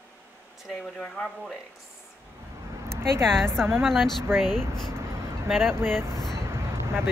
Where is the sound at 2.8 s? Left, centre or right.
Right.